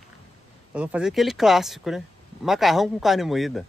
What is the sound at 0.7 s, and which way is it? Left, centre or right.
Speech, centre.